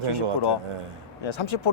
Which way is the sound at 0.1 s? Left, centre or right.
Left.